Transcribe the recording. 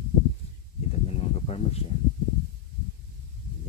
Kita niyo mga ka-farmers yan.